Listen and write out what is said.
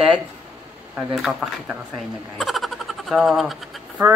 Pag ipapakita ko sa inyo, guys. So,